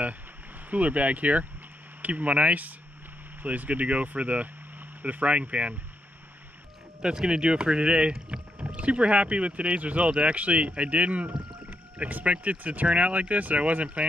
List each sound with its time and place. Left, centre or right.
0.7 s speech: right
7.0 s speech: right